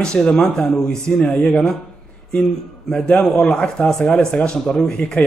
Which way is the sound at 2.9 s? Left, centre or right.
Centre.